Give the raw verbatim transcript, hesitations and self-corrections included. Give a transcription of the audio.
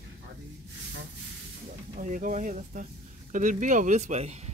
Oh yeah, go right here. That's the. Cause it'd be over this way.